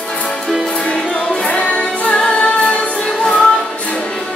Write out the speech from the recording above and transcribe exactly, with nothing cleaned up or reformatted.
He no hands as he walked.